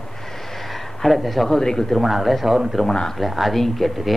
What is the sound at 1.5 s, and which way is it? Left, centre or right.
Speech, centre.